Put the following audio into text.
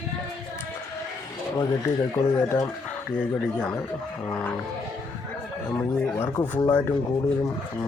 അപ്പോൾ കെട്ടി കൈക്കോൽ കയറ്റാൻ റെഡിയായിക്കൊണ്ടിരിക്കുകയാണ്. നമ്മൾ ഈ വർക്ക് ഫുള്ളായിട്ടും കൂടുതലും.